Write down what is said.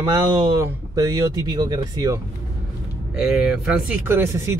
Llamado pedido típico que recibo. Francisco, necesito.